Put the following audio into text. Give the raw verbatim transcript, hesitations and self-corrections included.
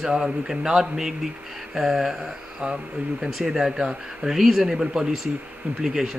Or we cannot make the uh, um, you can say that uh, reasonable policy implications.